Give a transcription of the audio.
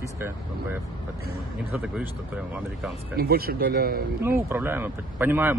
Российская МБФ, поэтому не надо говорить, что прям американская. Ну, больше доля. Ну, управляемо, понимаем.